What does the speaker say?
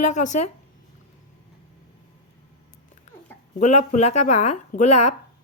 আছে? গোলাপ ফুল আঁকাবা? গোলাপ।